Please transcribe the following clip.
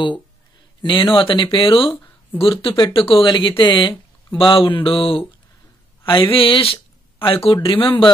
నేను అతని పేరు గుర్తు పెట్టుకోగలిగితే బావుండు. I wish I could remember.